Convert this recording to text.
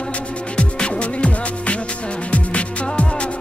Holding up the side.